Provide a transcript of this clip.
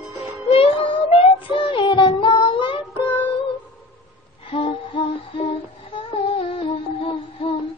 Will hold me tight and not let go. Ha ha ha ha ha ha.